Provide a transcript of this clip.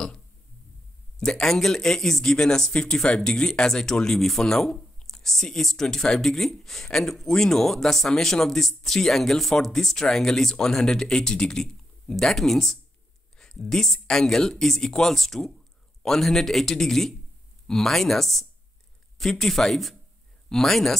The angle A is given as 55 degree, as I told you before now. C is 25 degree, and we know the summation of these three angle for this triangle is 180 degree. That means this angle is equals to 180 degree minus 55 minus